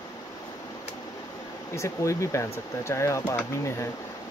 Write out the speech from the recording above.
इसे कोई भी पहन सकता है, चाहे आप आर्मी में हैं।